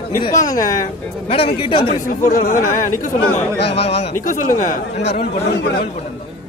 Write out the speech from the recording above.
நிப்பாங்க மேடம் கிட்ட வந்து தானே நிக்க சொல்லுங்க. வாங்க வாங்க வாங்க நிக்க சொல்லுங்க. ரோல் போடு, ரோல் போடு, ரோல் போடு.